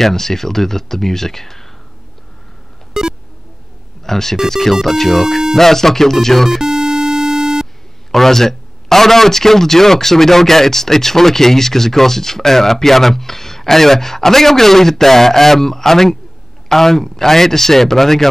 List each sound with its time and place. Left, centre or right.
0.0 s speech: centre
2.9 s a sound: centre
4.0 s speech: centre
5.6 s speech: centre
6.6 s music: centre
8.1 s speech: centre